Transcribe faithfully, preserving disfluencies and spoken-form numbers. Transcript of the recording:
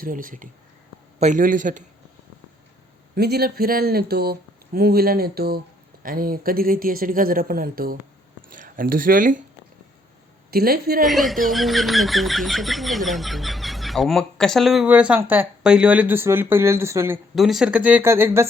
दुसरीवालीसाठी. पहिलीवालीसाठी? मी तिला फिरायला नेतो, मूवीला नेतो आणि कधी कधी तिच्यासाठी गजरा पण आणतो. आणि दुसरीवाली? तिलाही फिरायला नेतो, मूवीला नेतो, तिच्यासाठी पण गजरा आणतो. अहो, मग कशाला वेगवेगळं सांगताय? पहिलीवाली, दुसरीवाली, पहिलीवाली, दुसरीवाली, दोन्ही सारखंच एका एकदाच.